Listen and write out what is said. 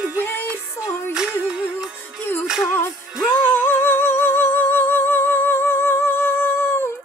Wait for you. You thought wrong.